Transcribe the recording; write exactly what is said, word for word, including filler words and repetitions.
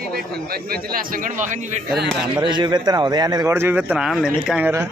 అందరూ చూపిస్తాను, ఉదయాన్నే కూడా చూపిస్తాను. ఎందుకు కంగారు?